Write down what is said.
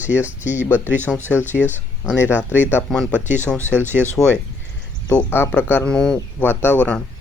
સેલ્સિયસથી 32 અંશ સેલ્સિયસ અને રાત્રિ તાપમાન 25 અંશ સેલ્સિયસ હોય તો આ પ્રકારનું વાતાવરણ.